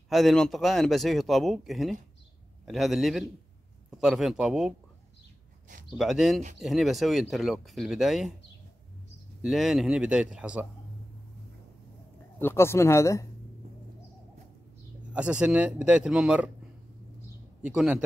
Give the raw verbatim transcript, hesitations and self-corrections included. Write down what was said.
هذه المنطقة أنا بسويها طابوق هنا على هذا ال level، الطرفين طابوق، وبعدين هني بسوي interlock في البداية لين هني بداية الحصى. القص من هذا على أساس إن بداية الممر يكون.